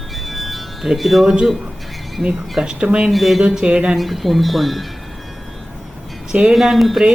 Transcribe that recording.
ప్రతిరోజు మీకు కష్టమైనదేదో చేయడానికి పూనుకోండి. చేయడానికి.